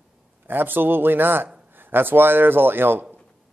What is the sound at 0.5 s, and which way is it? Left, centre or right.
Speech, right.